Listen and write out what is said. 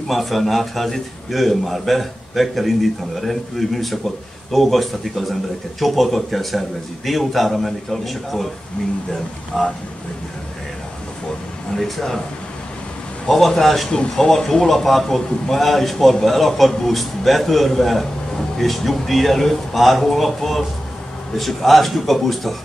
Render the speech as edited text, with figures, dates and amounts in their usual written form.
Már fel Nátházit, jöjjön már be, be kell indítani a rendkívüli műszakot, dolgoztatik az embereket, csoportot kell szervezni, délutánra menni kell, és akkor minden átjött reggel helyre állt a forgalom. Emlékszel rá? Havat ástunk, havat lólapátoltuk, ma el is parkba elakadt buszt, betörve, és nyugdíj előtt pár hónappal, és akkor ástuk a buszt, a